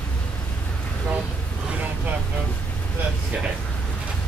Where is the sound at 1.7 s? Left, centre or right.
Right.